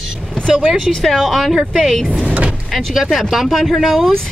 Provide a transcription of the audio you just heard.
So where she fell on her face and she got that bump on her nose,